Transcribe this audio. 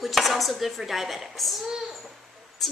Which is also good for diabetics.